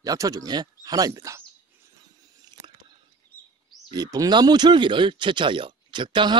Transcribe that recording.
약초 중에 하나입니다. 이 벚나무 줄기를 채취하여 적당한